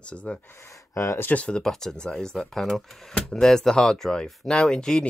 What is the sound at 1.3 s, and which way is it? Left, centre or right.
Speech, centre.